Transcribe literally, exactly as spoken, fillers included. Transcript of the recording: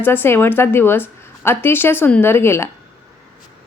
शेवटचा दिवस अतिशय सुंदर गेला.